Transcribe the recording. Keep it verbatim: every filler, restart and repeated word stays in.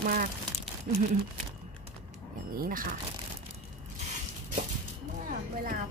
มาก อย่างนี้นะคะ เมื่อเวลา